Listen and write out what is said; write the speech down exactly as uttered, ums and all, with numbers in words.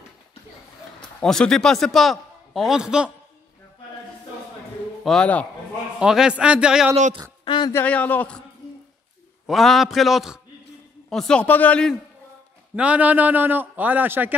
On ne se dépasse pas. On rentre dans... Voilà. On reste un derrière l'autre. Un derrière l'autre. Un après l'autre. On ne sort pas de la ligne. Non, non, non, non, non. Voilà, chacun.